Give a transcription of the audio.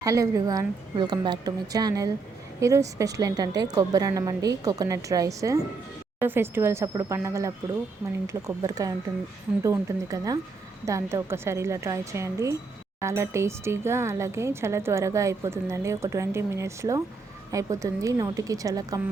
Hello everyone, welcome back to my channel. ఈరోజు special ఏంటంటే కొబ్బరి అన్నం అండి, coconut rice. Festivals అప్పుడు, పండగలప్పుడు మన ఇంట్లో కొబ్బరికాయ ఉంటూ ఉంటుంది కదా, దాంతో ఒకసారి ఇలా ట్రై చేయండి. చాలా టేస్టీగా అలాగే చాలా త్వరగా అయిపోతుందండి. ఒక 20 మినిట్స్లో అయిపోతుంది. నోటికి చాలా.